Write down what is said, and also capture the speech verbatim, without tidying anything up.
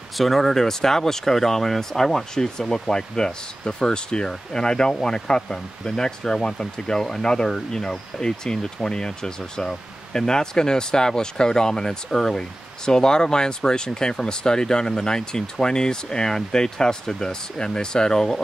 So in order to establish codominance, I want shoots that look like this the first year, and I don't want to cut them. The next year I want them to go another, you know, eighteen to twenty inches or so. And that's going to establish codominance early. So a lot of my inspiration came from a study done in the nineteen twenties, and they tested this, and they said, oh,